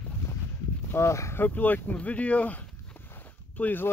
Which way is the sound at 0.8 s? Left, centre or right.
Left.